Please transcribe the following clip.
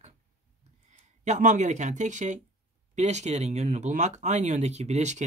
Yapmam gereken tek şey bileşkelerin yönünü bulmak. Aynı yöndeki bileşke.